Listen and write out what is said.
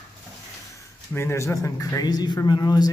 I mean, there's nothing crazy for mineralization.